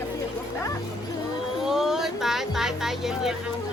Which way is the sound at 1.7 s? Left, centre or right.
Centre.